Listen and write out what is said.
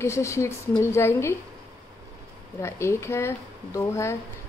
से शीट्स मिल जाएंगी। मेरा एक है, दो है।